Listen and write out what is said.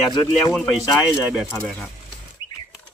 વ્યાજ જ લેવું ને પૈસા આવી જાય બેઠા બેઠા.